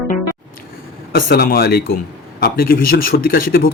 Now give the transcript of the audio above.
আসসালামু আলাইকুম। আপনি কি ভীষণ সর্দি কাশিতে?